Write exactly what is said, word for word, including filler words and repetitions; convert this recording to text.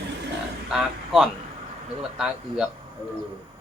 ตาก้อนหรือว่าตาเอือบ เออ